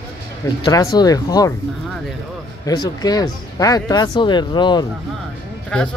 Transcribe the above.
El trazo de Jor. Ajá, de Jor. ¿Eso qué es? Ah, el trazo de Ror. Ajá, un trazo.